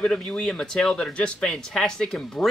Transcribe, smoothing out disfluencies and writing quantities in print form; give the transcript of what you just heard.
WWE and Mattel that are just fantastic and bring